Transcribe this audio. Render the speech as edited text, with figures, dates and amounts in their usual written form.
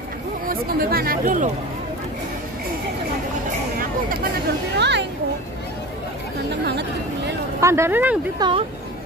Aku wis ngombe Panadol lho. Aku tak Panadol piro ae kok. Ganteng banget iki bule lho. Pandane nang ndi to?